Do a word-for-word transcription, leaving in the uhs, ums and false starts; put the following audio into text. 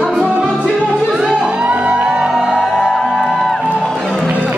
함성 한번 질러주세요.